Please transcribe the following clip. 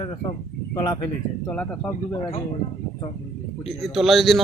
সব তলা ফেলেছে, তলাটা সব ডুবে গেছে সব। এই তলা যদি।